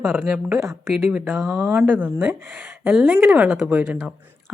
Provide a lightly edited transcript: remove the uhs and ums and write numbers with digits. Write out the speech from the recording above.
പറഞ്ഞുകൊണ്ട് ആ പിടി വിടാണ്ട് നിന്ന്, അല്ലെങ്കിൽ വെള്ളത്തിൽ പോയിട്ടുണ്ടാവും.